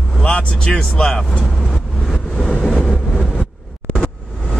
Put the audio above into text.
Lots of juice left.